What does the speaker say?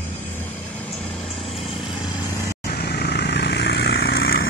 (no speech)